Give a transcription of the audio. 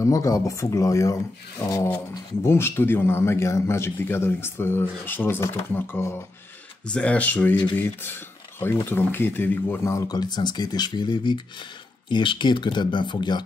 Magába foglalja a Boom Studiónál megjelent Magic the Gathering sorozatoknak az első évét, ha jól tudom, 2 évig volt náluk a licenc, 2,5 évig, és két kötetben fogják.